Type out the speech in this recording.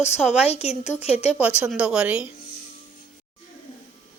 সবাই কিন্তু খেতে পছন্দ করে।